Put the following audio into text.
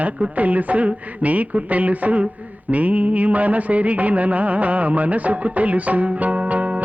నాకు తెలుసు, నీకు తెలుసు, నీ మనసెరిగిన నా మనసుకు తెలుసు.